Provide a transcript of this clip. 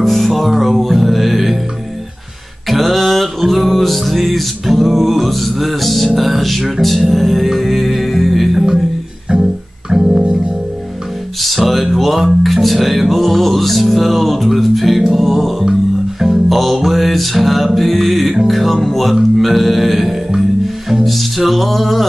Far away. Can't lose these blues, this azure tay. Sidewalk tables filled with people, always happy come what may. Still